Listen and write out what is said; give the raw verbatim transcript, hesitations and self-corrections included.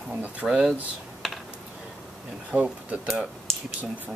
on the threads and hope that that keeps them from